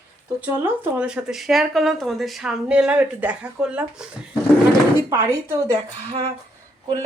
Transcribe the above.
তো চলো তোমাদের সাথে শেয়ার করলাম, তোমাদের সামনে এলাম, একটু দেখা করলাম। মানে যদি পারি তো দেখা করলে।